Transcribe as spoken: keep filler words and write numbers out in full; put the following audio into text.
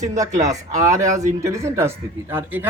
In the class are as intelligent as Titir. আর এখানে।